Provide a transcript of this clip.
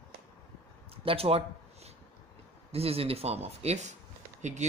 That's what this is in the form of. If he